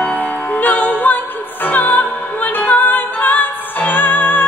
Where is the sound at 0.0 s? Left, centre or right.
Left.